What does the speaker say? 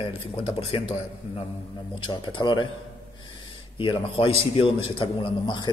El 50% no muchos espectadores, y a lo mejor hay sitios donde se está acumulando más gente.